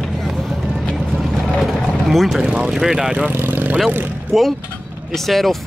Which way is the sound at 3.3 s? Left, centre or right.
Right.